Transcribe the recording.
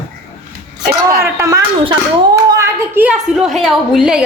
ও আর একটা মানুষ আছে, ও আগে কি আছিল হেয়া ও ভুললে।